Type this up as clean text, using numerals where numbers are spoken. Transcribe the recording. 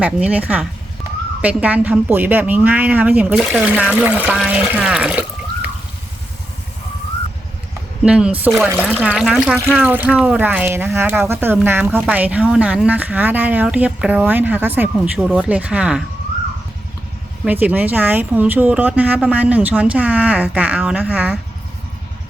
แบบนี้เลยค่ะ เป็นการทำปุ๋ยแบบง่ายๆนะคะแม่จิ๋มก็จะเติมน้ำลงไปค่ะ1ส่วนนะคะ น้ำปลาข้าวเท่าไหร่นะคะ เราก็เติมน้ำเข้าไปเท่านั้นนะคะ ได้แล้วเรียบร้อยนะคะ ก็ใส่ผงชูรสเลยค่ะ แม่จิ๋มไม่ใช้ผงชูรสนะคะ ประมาณ1ช้อนชากะเอานะคะ